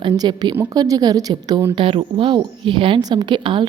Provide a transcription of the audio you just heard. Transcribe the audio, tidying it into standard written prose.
అని చెప్పి ముఖర్జీ గారు చెప్తూ ఉంటారు. వావ్, ఈ హ్యాండ్సమ్కి ఆల్.